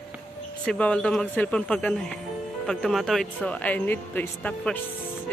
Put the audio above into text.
Kasi bawal daw mag-cellphone pag ano eh, pag tumatawid. So I need to stop first.